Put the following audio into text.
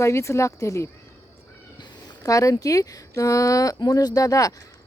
लागतेली, कारण की मनोजदादा.